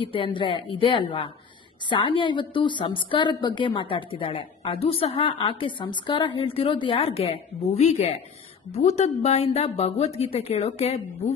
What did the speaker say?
ಗೀತೆ ಅಂದ್ರೆ ಇದೇ ಅಲ್ವಾ? ಸಾನಿಯಾ ಇವತ್ತು ಸಂಸ್ಕಾರದ ಬಗ್ಗೆ ಮಾತಾಡ್ತಿದ್ದಾಳೆ. ಅದು ಸಹ ಆಕೆ ಸಂಸ್ಕಾರ ಹೇಳ್ತಿರೋದು ಯಾರ್ಗೆ? ಭುವಿಗೆ. ಭೂತದ ಬಾಯಿಂದ ಭಗವದ್ಗೀತೆ ಕೇಳೋಕೆ.